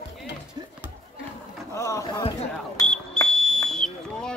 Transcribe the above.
Oh,